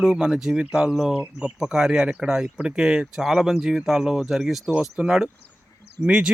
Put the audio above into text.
మన జీవితాల్లో గొప్ప కార్యాలు ఇక్కడ ఇప్పటికే చాలా మంది జీవితాల్లో జరిగిస్తూ వస్తున్నాడు. మీ.